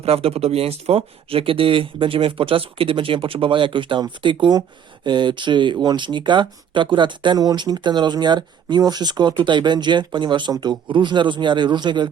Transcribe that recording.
Prawdopodobieństwo, że kiedy będziemy w potrzasku, kiedy będziemy potrzebowali jakiegoś tam wtyku czy łącznika, to akurat ten łącznik, ten rozmiar mimo wszystko tutaj będzie, ponieważ są tu różne rozmiary, różne wielkości.